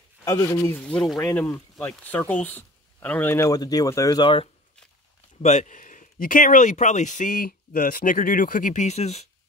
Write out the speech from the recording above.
Other than these little random, like, circles. I don't really know what the deal with those are. But you can't really probably see the snickerdoodle cookie pieces.